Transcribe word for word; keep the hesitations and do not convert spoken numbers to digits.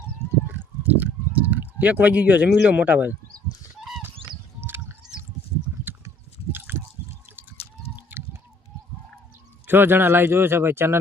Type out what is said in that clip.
એક વાગી ગયો, જમી લો મોટા ભાઈ. છ જણા લાઈવ જોયો છે ભાઈ ચેનલ.